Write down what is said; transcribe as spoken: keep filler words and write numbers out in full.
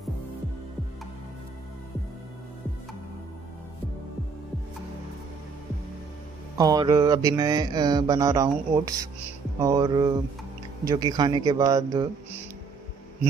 और अभी मैं बना रहा हूँ ओट्स, और जो कि खाने के बाद।